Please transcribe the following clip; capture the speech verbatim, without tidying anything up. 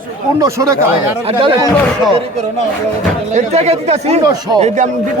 পনেরোশো টাকা, পনেরোশো। এর থেকে দিতেছি। পনেরোশো। এই দাম।